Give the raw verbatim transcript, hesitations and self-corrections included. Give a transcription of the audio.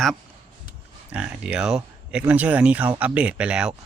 ครับ อ่าเดี๋ยว X Launcher อันนี้เขาอัปเดตไปแล้ว